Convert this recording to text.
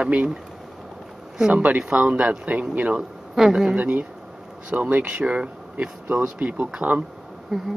Mean? Somebody found that thing underneath. So make sure if those people come,